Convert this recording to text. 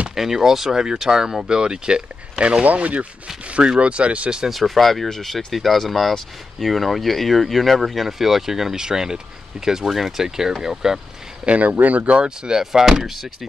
And you also have your tire mobility kit. And along with your free roadside assistance for 5 years or 60,000 miles, you know, you're never going to feel like you're going to be stranded, because we're going to take care of you, okay? And in regards to that 5-year, 60